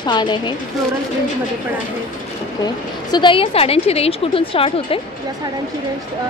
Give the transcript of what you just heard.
छान आहे. फ्लोरल प्रिंटमध्ये पण आहे. ओके, सो ताई, या साड्यांची रेंज कुठून स्टार्ट होते? या साड्यांची रेंज.